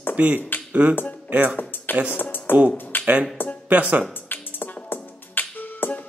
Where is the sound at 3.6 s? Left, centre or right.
Right.